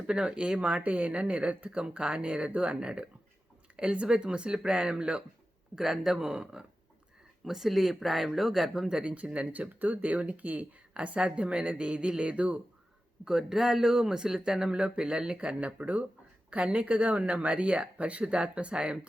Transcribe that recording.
చెప్పిన ఏ మాట అయినా నిరర్థకం కానేరదు అన్నాడు. ఎలిజబెత్ ముసలి ప్రాయంలో గర్భం ధరించిందని చెబుతూ దేవునికి అసాధ్యమైనది ఏదీ లేదు. గొడ్రాలు ముసలితనంలో పిల్లల్ని కన్నప్పుడు కన్యకగా ఉన్న మరియ పరిశుద్ధాత్మ సాయంతో.